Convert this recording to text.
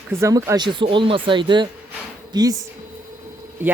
Kızamık aşısı olmasaydı biz